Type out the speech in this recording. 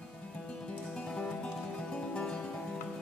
(no speech)